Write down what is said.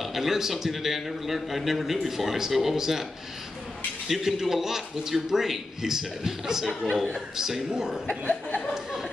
I learned something today I never knew before. I said, what was that? You can do a lot with your brain, he said. I said, well, say more.